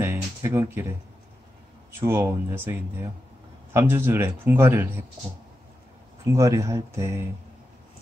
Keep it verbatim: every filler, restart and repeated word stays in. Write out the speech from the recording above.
네, 퇴근길에 주워온 녀석인데요. 삼주줄에 분갈이를 했고, 분갈이 할 때.